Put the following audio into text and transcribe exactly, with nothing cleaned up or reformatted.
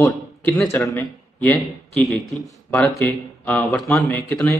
और कितने चरण में यह की गई थी? भारत के वर्तमान में कितने।